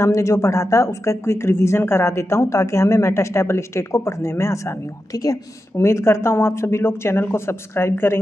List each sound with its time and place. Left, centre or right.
0.0 s speech: left
5.1 s a woman's voice: left
5.8 s speech: left